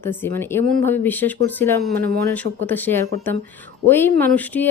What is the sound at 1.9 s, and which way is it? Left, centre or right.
Speech, right.